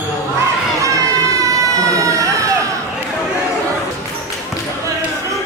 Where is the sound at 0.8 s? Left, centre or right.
Right.